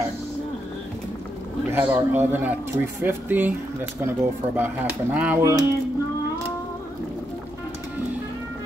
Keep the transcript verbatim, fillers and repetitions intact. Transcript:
We have our oven at three fifty. That's gonna go for about half an hour.